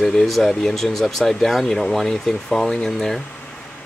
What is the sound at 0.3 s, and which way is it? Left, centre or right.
Speech, centre.